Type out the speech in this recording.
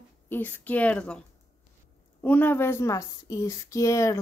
Izquierdo. Una vez más, izquierdo.